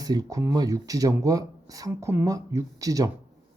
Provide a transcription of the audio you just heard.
1,6 지점과 3,6 지점.